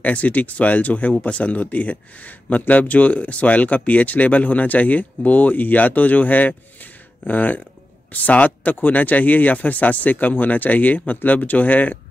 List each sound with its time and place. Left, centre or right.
0.0 s speech: left